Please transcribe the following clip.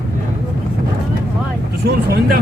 তো শোন, সন্ধ্যা।